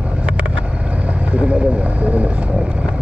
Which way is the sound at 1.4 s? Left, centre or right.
Right.